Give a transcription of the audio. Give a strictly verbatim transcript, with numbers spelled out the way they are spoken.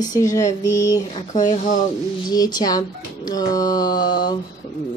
Si, že vy ako jeho dieťa uh,